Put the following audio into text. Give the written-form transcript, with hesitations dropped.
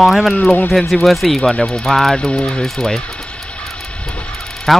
ให้มันลงเทนซิเวอร์4ก่อนเดี๋ยวผมพาดูสวยๆ ครับ